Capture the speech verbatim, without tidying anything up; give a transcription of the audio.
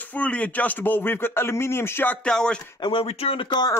Fully adjustable. We've got aluminium shock towers, and when we turn the car